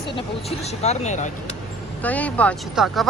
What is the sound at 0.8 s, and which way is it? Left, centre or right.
Speech, centre.